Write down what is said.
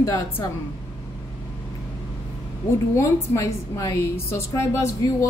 That would want my subscribers, viewers.